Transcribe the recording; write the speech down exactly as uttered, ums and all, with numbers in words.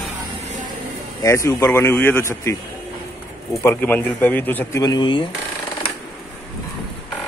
ऐसी ऊपर बनी हुई है दो छत्ती, ऊपर की मंजिल पे भी दो छत्ती बनी हुई है।